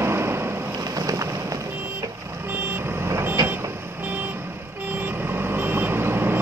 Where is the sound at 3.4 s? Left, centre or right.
Right.